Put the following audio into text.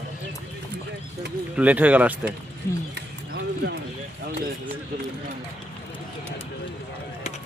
একটু লেট হয়ে গেল আসতে।